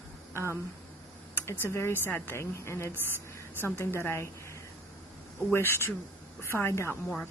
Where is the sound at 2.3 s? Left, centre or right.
Left.